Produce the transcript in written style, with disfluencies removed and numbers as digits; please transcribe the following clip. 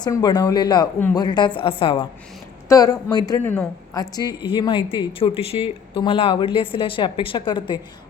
बनवलेला उंबरठाच असावा. तर मैत्रिणींनो, आजची ही माहिती छोटीशी तुम्हाला आवडली असेल अशी अपेक्षा करते.